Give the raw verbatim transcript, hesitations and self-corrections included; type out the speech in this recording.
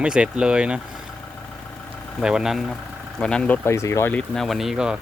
ไม่เสร็จเลยนะ แต่วันนั้นนะวันนั้นลดไป สี่ร้อย ลิตรนะ วันนี้ก็